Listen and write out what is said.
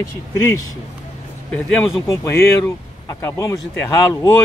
Triste. Perdemos um companheiro, acabamos de enterrá-lo hoje.